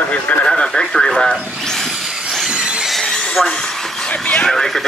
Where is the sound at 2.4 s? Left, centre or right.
Right.